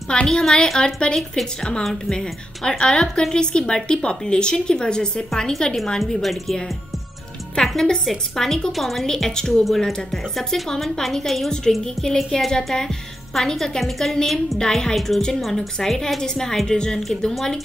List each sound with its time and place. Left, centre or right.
0.1 s a woman's voice: centre
7.6 s a woman's voice: centre
8.7 s a woman's voice: centre
9.0 s a woman's voice: centre
14.6 s a woman's voice: centre
15.0 s a woman's voice: centre
17.3 s a woman's voice: centre